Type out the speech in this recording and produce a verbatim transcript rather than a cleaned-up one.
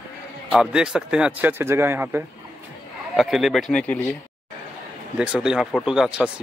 आप देख सकते हैं अच्छे अच्छे जगह है यहाँ पे अकेले बैठने के लिए। देख सकते हैं यहाँ फोटो का अच्छा।